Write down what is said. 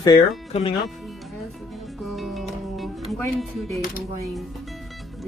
Fair coming up? Yes, we're gonna go. I'm going in 2 days. I'm going.